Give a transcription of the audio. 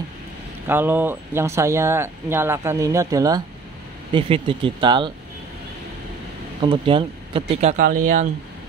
Kalau yang saya nyalakan ini adalah TV digital. Kemudian ketika kalian